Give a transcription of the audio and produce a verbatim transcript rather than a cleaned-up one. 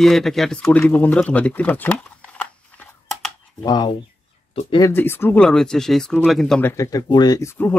দিয়ে এটাকে অ্যাটাচ করে দিব বন্ধুরা, তোমরা দেখতে পাচ্ছ। ওয়াও, তো এর যে স্ক্রুগুলো রয়েছে সেই স্ক্রুগুলো কিন্তু আমরা একটা একটা করে স্ক্রু।